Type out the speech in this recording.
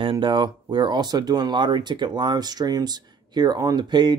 And we are also doing lottery ticket live streams here on the page.